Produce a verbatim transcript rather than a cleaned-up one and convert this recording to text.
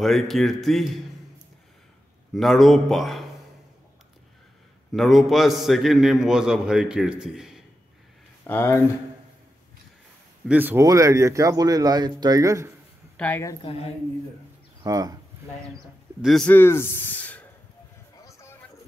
Abhay Kirti Naropa. Naropa's second name was Abhay Kirti. And this whole area, क्या बोले tiger? Tiger का है। हाँ। Lion का। This is.